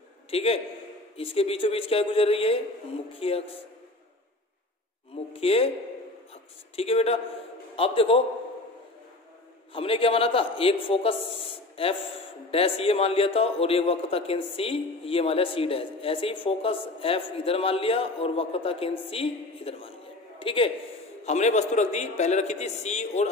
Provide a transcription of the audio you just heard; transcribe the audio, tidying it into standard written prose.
ठीक है, इसके बीचों बीच क्या गुजर रही है, मुख्य अक्ष, मुख्य अक्ष। ठीक है बेटा, अब देखो हमने क्या माना था, एक focus F dash ये मान लिया था और एक वक्रता केंद्र सी ये मान लिया सी डैश। ऐसे ही फोकस एफ इधर मान लिया और वक्रता केंद्र सी इधर मान लिया। ठीक है, हमने वस्तु रख दी, पहले रखी थी सी और।